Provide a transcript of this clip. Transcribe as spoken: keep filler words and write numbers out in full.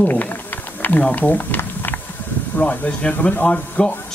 There you are, Paul. Right, ladies and gentlemen, I've got.